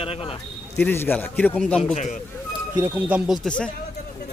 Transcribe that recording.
30 গাড়া। কীরকম দাম বলতেছে?